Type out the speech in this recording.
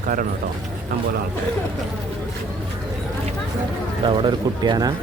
ആൾക്കാരാണ് കേട്ടോ, ഇഷ്ടംപോലെ ആൾക്കാർ. അവിടെ ഒരു കുട്ടിയാന.